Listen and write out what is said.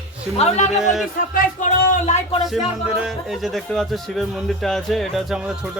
শিব মন্দিরের সাবস্ক্রাইব করো, লাইক করো, শিব মন্দিরের এই যে দেখতে পাচ্ছ শিবের মন্দিরটা আছে, এটা হচ্ছে আমাদের ছোট।